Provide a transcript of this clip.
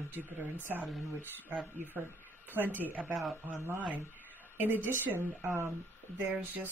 Jupiter and Saturn, which you've heard plenty about online. In addition, there's just